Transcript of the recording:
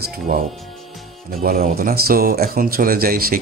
Wow, মানে বলার মতো না। সো এখন চলে যাই সেই।